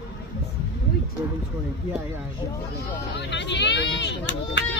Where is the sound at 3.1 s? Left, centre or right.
Left.